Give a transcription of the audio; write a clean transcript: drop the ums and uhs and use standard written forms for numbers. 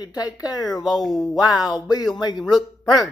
Take care of old Wild Bill, make him look pretty.